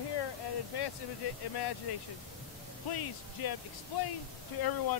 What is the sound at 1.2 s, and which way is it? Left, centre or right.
Speech, left.